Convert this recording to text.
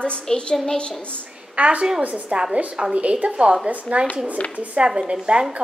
Southeast Asian nations. ASEAN was established on the 8th of August 1967 in Bangkok.